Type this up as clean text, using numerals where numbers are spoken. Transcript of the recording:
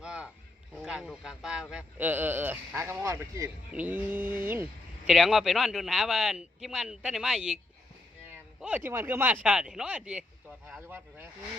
กลางดงกลางป่าไหม เออเออเออ หากำฮอดไปกิน มีนแสดงว่าไปนอนดูหาว่าทีมงานท่านได้มาอีก แม่น โอ้ทีมงานคือมาช้าแท้เนาะติ จอดหาอยู่วัดไปไหม